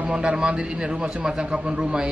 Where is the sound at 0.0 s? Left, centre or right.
Right.